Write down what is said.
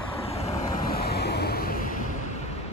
(no speech)